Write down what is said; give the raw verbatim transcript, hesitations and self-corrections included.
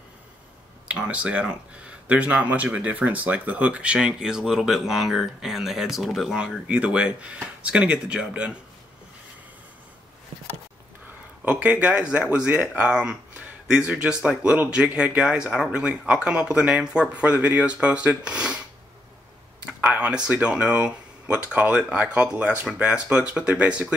Honestly, I don't, there's not much of a difference. Like, the hook shank is a little bit longer and the head's a little bit longer. Either way, it's gonna get the job done. Okay guys, that was it. Um, these are just like little jig head guys. I don't really, I'll come up with a name for it before the video is posted. I honestly don't know what to call it. I called the last one bass bugs, but they're basically